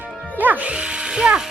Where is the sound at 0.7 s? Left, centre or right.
Right.